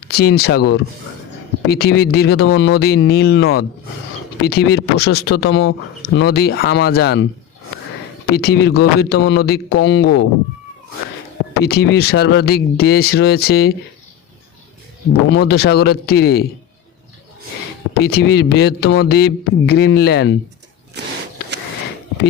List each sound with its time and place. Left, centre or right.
0.1 s speech: left
8.3 s speech: left
11.5 s speech: left
15.4 s speech: left
17.9 s speech: left